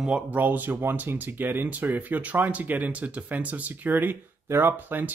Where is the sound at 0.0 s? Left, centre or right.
Centre.